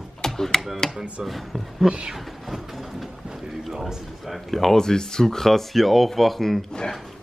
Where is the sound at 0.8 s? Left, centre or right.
Centre.